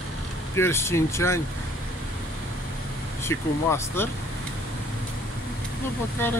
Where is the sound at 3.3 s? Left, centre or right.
Centre.